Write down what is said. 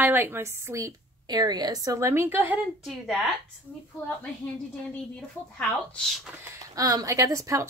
Highlight my sleep area. So let me go ahead and do that. Let me pull out my handy dandy beautiful pouch. I got this pouch.